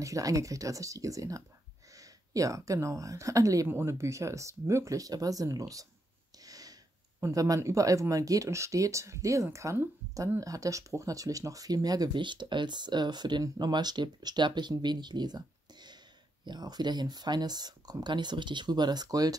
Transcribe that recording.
Nicht wieder eingekriegt, als ich die gesehen habe. Ja, genau. Ein Leben ohne Bücher ist möglich, aber sinnlos. Und wenn man überall, wo man geht und steht, lesen kann, dann hat der Spruch natürlich noch viel mehr Gewicht als für den normalsterblichen Wenigleser. Ja, auch wieder hier ein feines, kommt gar nicht so richtig rüber, das Gold.